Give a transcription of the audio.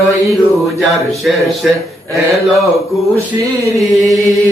ওই রোজার শেষে এলো খুশির।